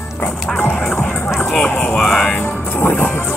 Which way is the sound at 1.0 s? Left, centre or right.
Left.